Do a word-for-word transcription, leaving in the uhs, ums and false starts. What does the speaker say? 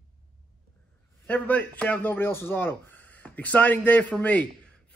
Hey everybody, Chad with Nobody Else's Auto. Exciting day for me.